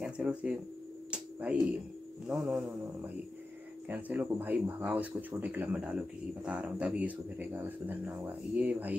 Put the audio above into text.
Cancelo से भाई no no no no भाई, कैंसेलो को भाई भगाओ, इसको छोटे क्लब में डालो किसी, बता रहा हूँ, तभी ये सुधरेगा, अगर सुधरना होगा ये भाई।